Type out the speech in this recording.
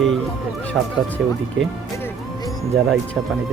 সাঁতরাচ্ছে ওদিকে, যারা ইচ্ছা পানিতে।